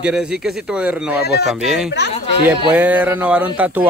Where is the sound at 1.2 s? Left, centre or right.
Left.